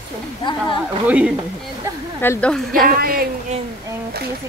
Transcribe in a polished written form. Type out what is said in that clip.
Uy. El 2. Ya en físico.